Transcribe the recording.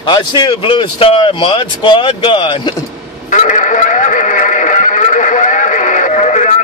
I see a blue star, Mod Squad gone. Looking for a Happy Meal, you got me looking for a Happy Meal.